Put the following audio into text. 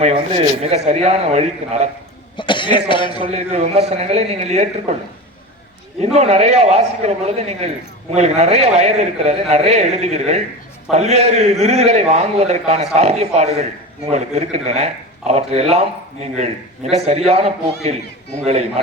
வந்து மிக சரியான வழிக்கு நடக்கும். விக்னேஸ்வரன் சொல்லியிருக்கிற விமர்சனங்களை நீங்கள் ஏற்றுக்கொள்ளும். இன்னும் நிறைய வாசிக்கிற பொழுது நீங்கள் உங்களுக்கு நிறைய வயது இருக்கிறது, நிறைய எழுதுவீர்கள், பல்வேறு விருதுகளை வாங்குவதற்கான சாத்தியப்பாடுகள் உங்களுக்கு இருக்கின்றன. அவற்றையெல்லாம் நீங்கள் மிக சரியான போக்கில் உங்களை.